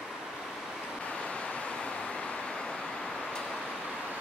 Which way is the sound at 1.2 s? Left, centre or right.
Left.